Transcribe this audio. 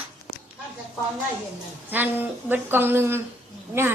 ท่านจะกองได้เห็นนั่น ท่านเบิดกล่องหนึงเนี่ย